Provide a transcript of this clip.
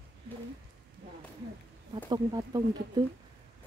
Patung-patung gitu.